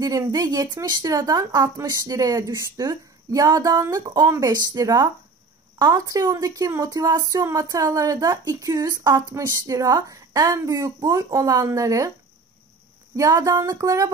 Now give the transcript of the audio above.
İndirimde 70 liradan 60 liraya düştü. Yağdanlık 15 lira. Alt reyondaki motivasyon mataraları da 260 lira. En büyük boy olanları. Yağdanlıklara